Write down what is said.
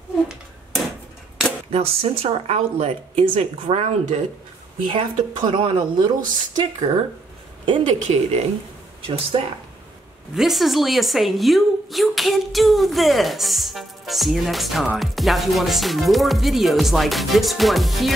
Now, since our outlet isn't grounded, we have to put on a little sticker indicating just that. This is Leah saying, you can do this. See you next time. Now, if you want to see more videos like this one here,